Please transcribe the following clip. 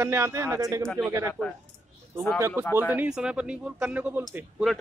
करने आते हैं नगर निगम के वगैरह कोई, तो वो क्या कुछ बोलते नहीं, समय पर नहीं बोल करने को बोलते पूरा।